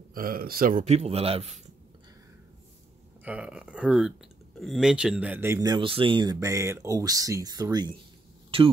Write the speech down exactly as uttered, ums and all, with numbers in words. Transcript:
Uh, several people that I've uh, heard mention that they've never seen the bad O C three two.